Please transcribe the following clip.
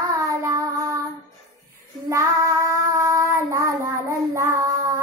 La la la la la la.